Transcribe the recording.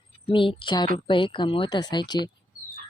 मी 4 रुपये कमवत असायचे.